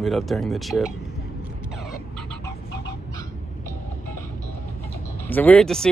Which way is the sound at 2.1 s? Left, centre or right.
Centre.